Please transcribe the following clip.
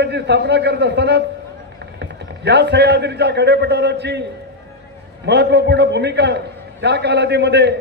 स्थापना करत असतानाच या सह्याद्रीच्या कडेपठाराची महत्वपूर्ण भूमिका त्या कालावधीमध्ये.